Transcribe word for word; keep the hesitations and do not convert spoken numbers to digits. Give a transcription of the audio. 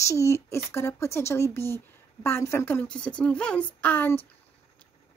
She is gonna potentially be banned from coming to certain events, and.